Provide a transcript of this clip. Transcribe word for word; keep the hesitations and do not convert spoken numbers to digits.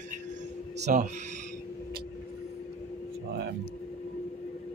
Så, så um,